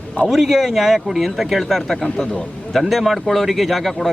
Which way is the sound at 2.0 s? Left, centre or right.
Centre.